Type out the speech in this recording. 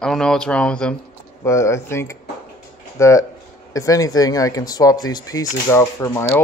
I don't know what's wrong with them, but I think that if anything, I can swap these pieces out for my